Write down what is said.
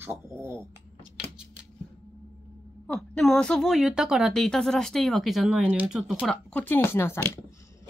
あ、でも遊ぼう言ったからっていたずらしていいわけじゃないのよ。ちょっとほら、こっちにしなさい。